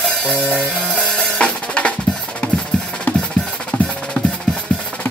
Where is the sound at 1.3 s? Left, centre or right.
Centre.